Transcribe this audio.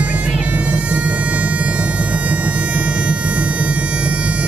(no speech)